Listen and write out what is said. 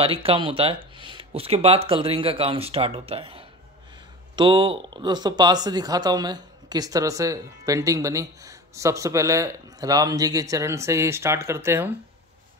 बारीक काम होता है, उसके बाद कलरिंग का काम स्टार्ट होता है। तो दोस्तों पास से दिखाता हूँ मैं किस तरह से पेंटिंग बनी। सबसे पहले राम जी के चरण से ही स्टार्ट करते हैं हम।